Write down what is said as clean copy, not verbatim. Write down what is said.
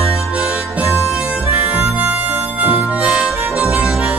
(no speech)